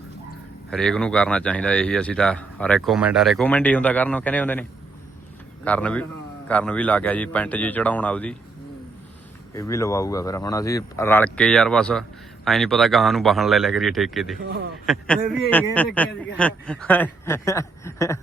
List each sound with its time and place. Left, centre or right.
0.7 s speech: centre
5.6 s speech: centre
9.6 s speech: centre
14.4 s a man's voice: right
14.8 s speech: centre